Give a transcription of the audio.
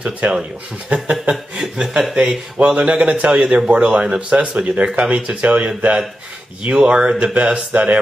To tell you that they, well, they're not going to tell you they're borderline obsessed with you. They're coming to tell you that you are the best that